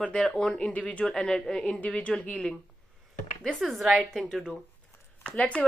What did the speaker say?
For their own individual and individual healing. This is right thing to do. Let's see.